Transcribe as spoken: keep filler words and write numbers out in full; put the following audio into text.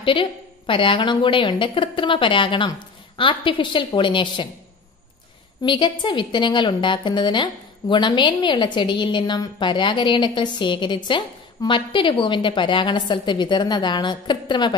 മറ്റൊരു പരാഗണം കൂടെയുണ്ട്, കൃത്രിമ പരാഗണം, ആർട്ടിഫിഷ്യൽ പോളിനേഷൻ. മികച്ച വിത്തിനങ്ങൾ ഉണ്ടാക്കുന്നതിന് ഗുണമേന്മയുള്ള ചെടിയിൽ നിന്നും പരാഗരേണുക്കൾ ശേഖരിച്ച് മറ്റൊരു പൂവിന്റെ പരാഗണ സ്ഥലത്ത് വിതറുന്നതാണ് കൃത്രിമ.